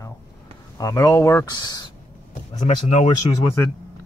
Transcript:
It all works. As I mentioned, no issues with it.